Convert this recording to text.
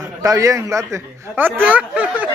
Está bien, date.